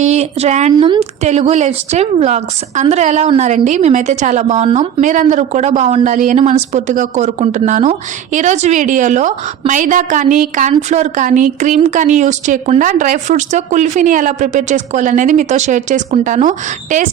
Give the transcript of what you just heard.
Random Telugu life style vlogs. అందరూ ఎలా ఉన్నారండి? మేమైతే చాలా బాగున్నాం. మీరందరూ కూడా బాగుండాలి అని మనస్ఫూర్తిగా కోరుకుంటున్నాను. ఈరోజు వీడియోలో మైదా కానీ, కార్న్ఫ్లోర్ కానీ, క్రీమ్ కానీ యూస్ చేయకుండా డ్రై ఫ్రూట్స్తో కుల్ఫీని ఎలా ప్రిపేర్ చేసుకోవాలనేది మీతో షేర్ చేసుకుంటాను. టేస్ట్.